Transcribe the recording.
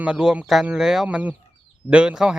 มารวมกันแล้วมันเดินเข้าหา